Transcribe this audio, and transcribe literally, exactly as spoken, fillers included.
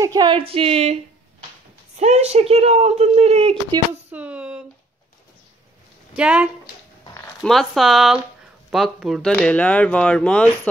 Şekerci. Sen şekeri aldın, nereye gidiyorsun? Gel. Masal. Bak burada neler var Masal.